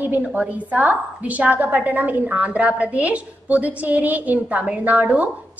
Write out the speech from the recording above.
In Orissa, Visakhapatnam in Andhra Pradesh, Puducherry in Tamil Nadu,